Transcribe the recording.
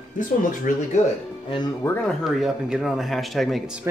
This one looks really good, and we're gonna hurry up and get it on a hashtag make it spin.